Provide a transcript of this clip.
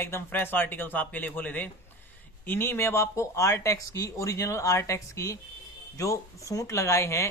एकदम fresh articles आपके लिए खोले थे। इन्हीं में अब आपको आर्टेक्स की, ओरिजिनल आर्टेक्स की जो सूट लगाए हैं।